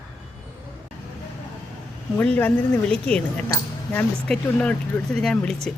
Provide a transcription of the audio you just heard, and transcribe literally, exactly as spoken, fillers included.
മുകളിൽ വന്നിരുന്ന് വിളിക്കുകയാണ് കേട്ടോ. ഞാൻ ബിസ്ക്കറ്റ് കൊണ്ട് കൊടുത്തിട്ട് ഞാൻ വിളിച്ച്.